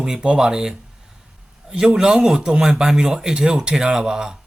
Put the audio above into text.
တွေပေါ်ပါတယ်။ရုပ်လောင်းကိုသုံးပိုင်းပိုင်းပြီးတော့အိတ်ထဲကိုထည့်ထားတာပါ။